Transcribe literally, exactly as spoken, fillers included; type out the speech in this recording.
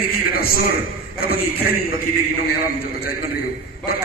Ki da sur ka bangi ken bagi degi nong elam jo ka jai ban riu.